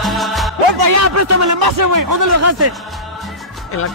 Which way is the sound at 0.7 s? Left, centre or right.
Right.